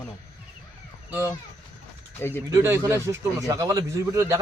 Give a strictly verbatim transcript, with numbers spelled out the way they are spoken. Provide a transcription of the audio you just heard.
তো এই যে ভিডিওটা এখানে শেষ করবো। সকালবেলা ভিডিও ভিডিও দেখা।